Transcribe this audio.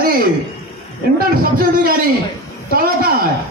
Inter subsidy కానీ, తర్వాత.